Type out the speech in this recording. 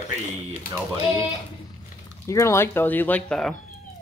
Hey, nobody. You're gonna like those. You like though.